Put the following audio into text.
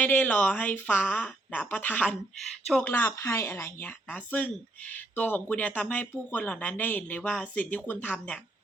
ไม่ได้รอให้ฟ้านะประทานโชคลาภให้อะไรเงี้ยนะซึ่งตัวของคุณเนี่ยทำให้ผู้คนเหล่านั้นได้เห็นเลยว่าสิ่งที่คุณทำเนี่ย